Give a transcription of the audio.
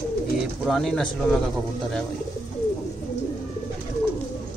ये पुरानी नस्लों में का कबूतर है भाई।